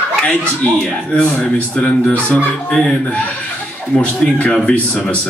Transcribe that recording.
Egy ilyet. Jaj, Mr. Anderson, én most inkább visszaveszem.